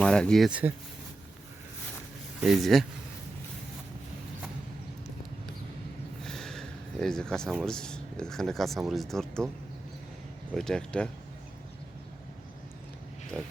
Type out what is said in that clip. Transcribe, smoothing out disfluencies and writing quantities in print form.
মারা গিয়েছে। এই যে কাঁচামরিচ, এখানে কাঁচামরিচ ধরতো, ওইটা একটা।